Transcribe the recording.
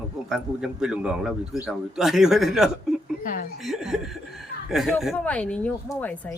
ความฝันกูยังเป็นลูกน้องเราอยู่คือเก่าอยู่ตัวนี้ว่าซั่นเนาะ ค่ะ ยกมาไว้นี่ยกมาไว้ไส